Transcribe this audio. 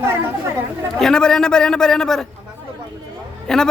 என்ன பாரு, என்ன பாரு, என்ன பாரு, என்ன பாரு, என்ன.